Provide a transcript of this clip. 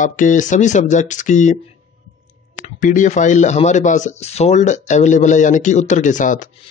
आपके सभी सब्जेक्ट्स की PDF file हमारे पास सोल्ड अवेलेबल है, यानी कि उत्तर के साथ।